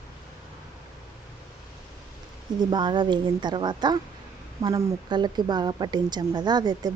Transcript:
ఇది బాగా వేగిన తర్వాత మనం ముక్కలకి బాగా పట్టించాం కదా, అదైతే.